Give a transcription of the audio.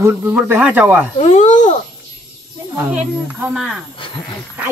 ເພິ່ນໄປຫາເຈົ້າຫວາ? ເອີ ບໍ່ເຫັນເຂົາມາ ໄກ